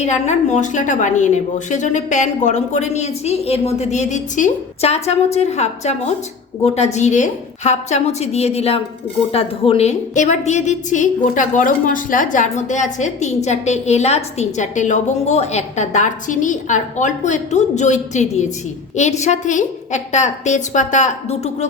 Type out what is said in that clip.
এই রান্নার মশলাটা বানিয়ে নেব। সেজন্য প্যান গরম করে নিয়েছি। এর মধ্যে দিয়ে দিচ্ছি চা চামচের হাফ চামচ গোটা জিরে, হাফ চামচই দিয়ে দিলাম গোটা ধনে। এবার দিয়ে দিচ্ছি গোটা গরম মশলা, যার মধ্যে আছে 3-4টে এলাচ, 3-4টে লবঙ্গ, একটা দারচিনি আর অল্প একটু জৈত্রী দিয়েছি। এর সাথে একটা তেজপাতা দু টুকরো।